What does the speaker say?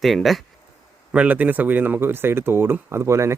ഉണ്ട്. വെള്ളത്തിന് സൗകര്യം നമുക്ക് ഒരു സൈഡ് തോടും അതുപോലെ തന്നെ.